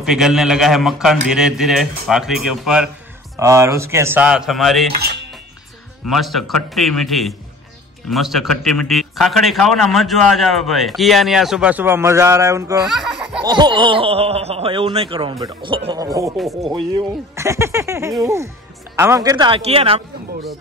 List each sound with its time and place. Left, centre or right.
0.0 s a man's voice: centre
6.0 s a man's voice: centre
13.5 s speech: centre